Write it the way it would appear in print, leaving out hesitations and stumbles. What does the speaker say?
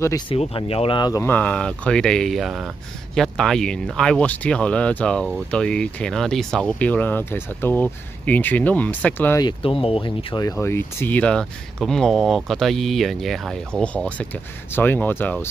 嗰啲小朋友啦，咁啊，佢哋啊一戴完 iWatch 之後咧，就對其他啲手錶啦，其實都完全都唔識啦，亦都冇興趣去知啦。咁我覺得呢樣嘢係好可惜嘅，所以我就。